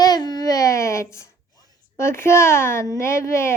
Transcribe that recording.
Evet. Bakın, evet.